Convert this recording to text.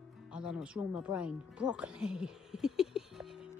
I don't know what's wrong with my brain. Broccoli.